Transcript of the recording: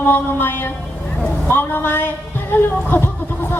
มองทำไมอะ มองทำไม ตายแล้วลืมขอโทษขอโทษขอโทษ